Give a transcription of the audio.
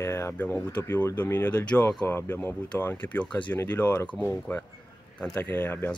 Abbiamo avuto più il dominio del gioco, abbiamo avuto anche più occasioni di loro comunque, tant'è che abbiamo